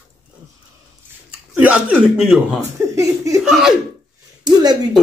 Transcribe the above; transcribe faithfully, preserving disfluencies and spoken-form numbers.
You are still licking your hand. Hi. You let me.